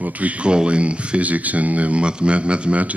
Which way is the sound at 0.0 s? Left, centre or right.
Right.